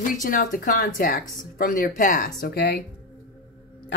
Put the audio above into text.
Reaching out to contacts from their past, okay?